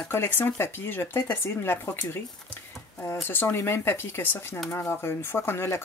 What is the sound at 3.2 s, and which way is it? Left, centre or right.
Speech, left.